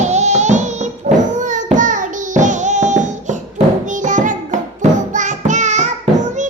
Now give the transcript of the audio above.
പൂക്കൊടിയേ, പൂവിലിറങ്ങും പൂമ്പാറ്റ.